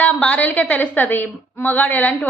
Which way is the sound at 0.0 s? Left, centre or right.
Left.